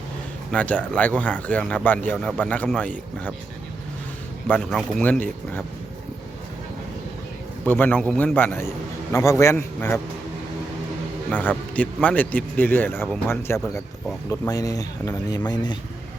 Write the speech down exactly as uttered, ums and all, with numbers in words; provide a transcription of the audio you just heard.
น่าจะหลายกว่าหาเครื่องนะครับบ้านเดียวนะครับบ้านนาคำน้อยอีกนะครับ บ้านของน้องขุมเงินอีกนะครับ เปิดบ้านน้องขุมเงินบ้านไหนน้องพักแว้นนะครับ นะครับ ติดมันได้ติดเรื่อยๆแหล้วครับผมพันเทียบเพิ่นก็ออกรถไม่นี่อันนั้นอันนี้ไม่นี่